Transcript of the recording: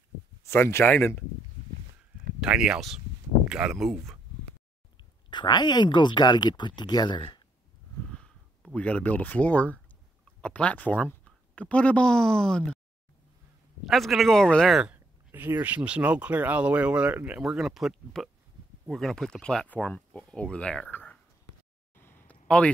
Sun shining. Tiny house. Gotta move. Triangles gotta get put together. But we gotta build a floor, a platform to put them on. That's gonna go over there. Here's some snow clear all the way over there. And we're gonna put the platform over there. All these